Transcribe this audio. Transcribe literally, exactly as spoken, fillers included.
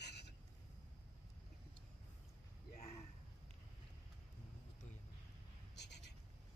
Yeah. Ito yan.